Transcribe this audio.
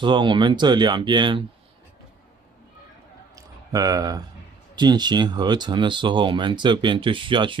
说我们这两边，进行合成的时候，我们这边就需要去。